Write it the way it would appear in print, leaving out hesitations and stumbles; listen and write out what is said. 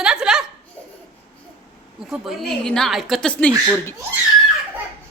ना तुला. उको बाई, ही ना ऐकतच नाही ही पोरगी.